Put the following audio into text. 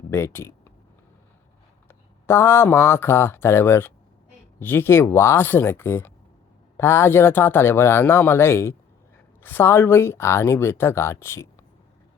பேட்டி. தமாக தலைவர் ஜி.கே. வாசனுக்கு பாஜனதா தலைவர் அண்ணாமலை சால்வை அணிவித்த காட்சி.